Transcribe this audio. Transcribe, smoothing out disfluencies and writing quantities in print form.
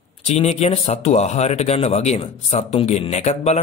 චීනය කියන්නේ සත්තු ආහාරයට ගන්න වගේම සත්තුන්ගේ නැකත් බලන්න.